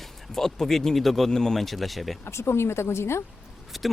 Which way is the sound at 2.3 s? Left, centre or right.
Left.